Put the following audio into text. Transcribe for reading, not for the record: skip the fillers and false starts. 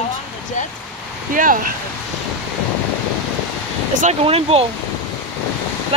The jet? Yeah. It's like a rainbow.